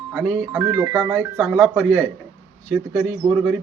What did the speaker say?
आणि आम्ही लोकांना एक चांगला पर्याय, शेतकरी, गोरगरीब.